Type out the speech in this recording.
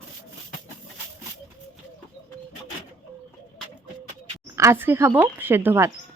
আজকে খাবো সেদ্ধ ভাত।